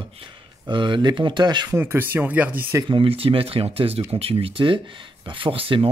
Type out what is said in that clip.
Les pontages font que si on regarde ici avec mon multimètre et en test de continuité, bah forcément,